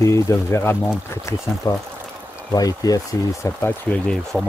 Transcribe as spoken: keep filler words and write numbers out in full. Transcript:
D'un vert amande très très sympa. Variété assez sympa, qui a des formats.